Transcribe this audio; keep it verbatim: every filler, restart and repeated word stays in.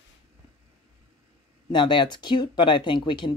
Now that's cute, but I think we can